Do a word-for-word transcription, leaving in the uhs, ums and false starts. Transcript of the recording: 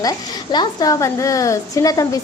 லாஸ்ட்டாக வந்து சின்ன தம்பி.